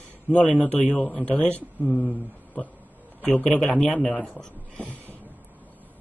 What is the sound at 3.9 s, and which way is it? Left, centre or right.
Speech, left.